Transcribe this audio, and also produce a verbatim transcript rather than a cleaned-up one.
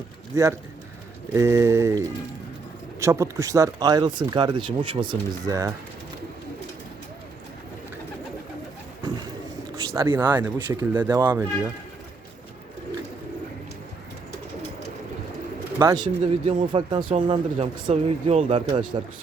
Diğer ee, çaput kuşlar ayrılsın kardeşim, uçmasın bizde ya. Kuşlar yine aynı bu şekilde devam ediyor. Ben şimdi videomu ufaktan sonlandıracağım. Kısa bir video oldu arkadaşlar.